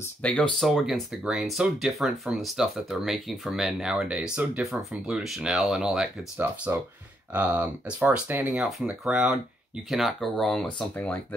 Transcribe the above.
They go so against the grain, so different from the stuff that they're making for men nowadays, so different from Bleu de Chanel and all that good stuff. So as far as standing out from the crowd, you cannot go wrong with something like this.